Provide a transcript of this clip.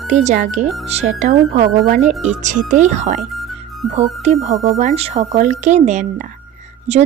জাগে, সেটাও ভগবানের ইচ্ছেতেই হয়। ভক্তি ভগবান সকলকে দেন না।